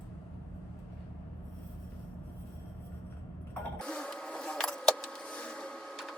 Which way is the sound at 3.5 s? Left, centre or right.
Centre.